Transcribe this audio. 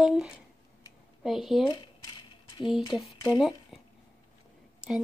Right here, you just spin it, and